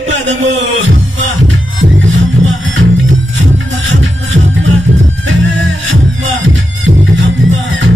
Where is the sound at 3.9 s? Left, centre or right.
Right.